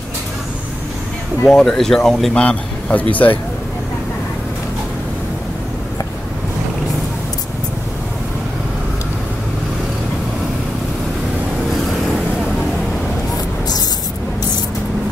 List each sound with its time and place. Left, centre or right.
1.5 s speech: centre
2.4 s speech: left